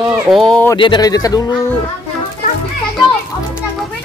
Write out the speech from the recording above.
Oh, dia dari dekat dulu.